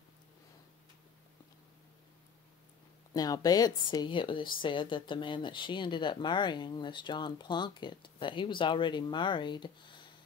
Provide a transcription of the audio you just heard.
Now, Betsy, it was said that the man that she ended up marrying, this John Plunkett, that he was already married.